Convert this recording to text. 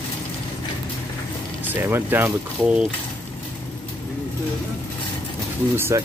See, I went down the cold Fluvaset